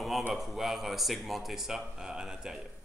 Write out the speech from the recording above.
On va pouvoir segmenter ça à l'intérieur.